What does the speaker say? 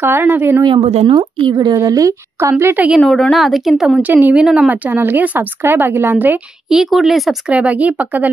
ಕಾರಣವೇನು ಎಂಬುದನ್ನು ಈ ವಿಡಿಯೋದಲ್ಲಿ ಕಂಪ್ಲೀಟ್ ಆಗಿ ನೋಡೋಣ. ಅದಕ್ಕಿಂತ ಮುಂಚೆ ನೀವೇನು ನಮ್ಮ ಚಾನಲ್ಗೆ ಸಬ್ಸ್ಕ್ರೈಬ್ ಆಗಿಲ್ಲ ಅಂದರೆ ಈ ಕೂಡಲೇ ಸಬ್ಸ್ಕ್ರೈಬ್ ಆಗಿ ಪಕ್ಕದಲ್ಲಿ.